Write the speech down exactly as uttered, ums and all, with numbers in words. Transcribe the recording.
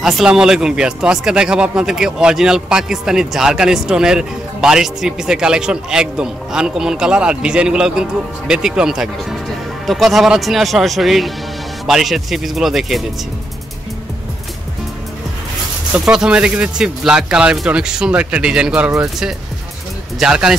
আসসালামু আলাইকুম পিয়াস। তো আজকে দেখাবো আপনাদেরকে অরিজিনাল পাকিস্তানি ঝাড়খান্ড স্টোনের বারিশ থ্রি পিসের কালেকশন, একদম আনকমন কালার আর ডিজাইনগুলোও কিন্তু ব্যতিক্রম থাকবে। তো কথা বাড়াচ্ছি না, সরাসরি বারিশের থ্রি পিসগুলো দেখিয়ে দিচ্ছি। তো প্রথমে দেখে দিচ্ছি ব্ল্যাক কালারের ভিতরে অনেক সুন্দর একটা ডিজাইন করা রয়েছে, ঝাড়খান্ড।